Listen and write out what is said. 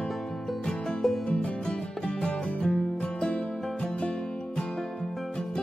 (no speech)